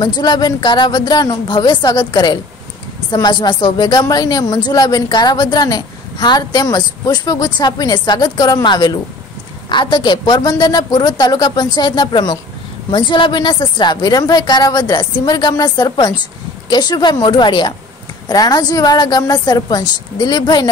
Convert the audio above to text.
મંજુલાબેન કારાવદરાનું ભવ્ય સ્વાગત કરેલ. સમાજમાં સૌ ભેગા મળીને મંજુલાબેન કારાવદરાને હાર તેમજ પુષ્પગુચ્છ આપીને સ્વાગત કરવામાં આવેલું. આ તકે પોરબંદરના પૂર્વ તાલુકા પંચાયતના પ્રમુખ મંજુલાબેનના સસરા વિરમભાઈ કારાવદરા, સિમર ગામના સરપંચ કેશુભાઈ મોઢવાડિયા, રાણાજીવાડા ગામના સરપંચ દિલીપભાઈ.